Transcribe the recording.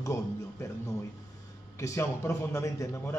Orgoglio per noi che siamo profondamente innamorati.